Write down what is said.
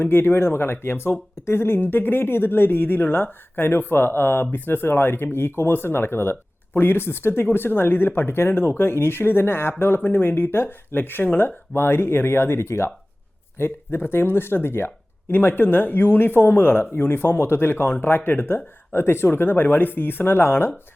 Gate വേ നമുക്ക് connect ചെയ്യാം. So ഇത്തരത്തിൽ ഇൻറ്റഗ്രേറ്റ് ചെയ്തിട്ടുള്ള രീതിയിലുള്ള കൈൻഡ് ഓഫ് ബിസിനസ്സുകളായിരിക്കും ഇ കൊമേഴ്സിൽ നടക്കുന്നത്. അപ്പോൾ ഈ ഒരു സിസ്റ്റത്തെക്കുറിച്ചിട്ട് നല്ല രീതിയിൽ പഠിക്കാനായിട്ട് നോക്കുക. ഇനീഷ്യലി തന്നെ ആപ്പ് ഡെവലപ്മെൻറ്റിന് വേണ്ടിയിട്ട് ലക്ഷങ്ങൾ വാരി എറിയാതിരിക്കുക. റൈറ്റ്? ഇത് പ്രത്യേകം ഒന്ന് ശ്രദ്ധിക്കുക. ഇനി മറ്റൊന്ന് യൂണിഫോമുകൾ. യൂണിഫോം മൊത്തത്തിൽ കോൺട്രാക്ട് എടുത്ത് തെച്ചു കൊടുക്കുന്ന പരിപാടി സീസണലാണ്.